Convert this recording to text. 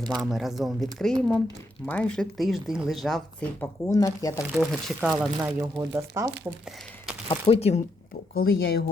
З вами разом відкриємо. Майже тиждень лежав цей пакунок. Я так довго чекала на його доставку. А потім, коли я його